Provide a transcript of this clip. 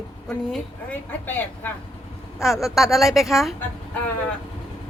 วันนี้ ให้8ค่ะ อ่ะเราตัดอะไรไปคะ ตัด